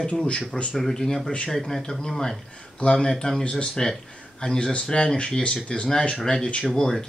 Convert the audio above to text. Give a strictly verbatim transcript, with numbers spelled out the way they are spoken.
Лучше, просто люди не обращают на это внимания. Главное там не застрять. А не застрянешь, если ты знаешь, ради чего это.